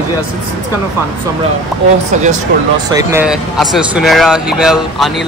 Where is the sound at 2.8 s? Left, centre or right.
Centre.